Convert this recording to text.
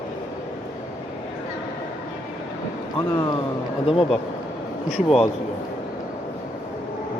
Ana adama bak. Kuşu boğazlıyor.